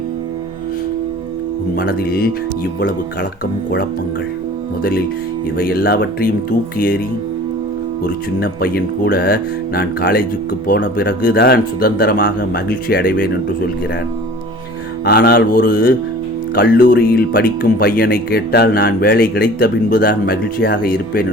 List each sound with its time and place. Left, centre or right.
1.7 s speech: left
5.5 s speech: left
8.0 s speech: left
15.0 s speech: left